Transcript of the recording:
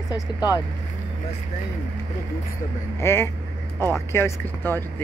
Seu escritório? Mas tem produtos também. É. Ó, aqui é o escritório dele.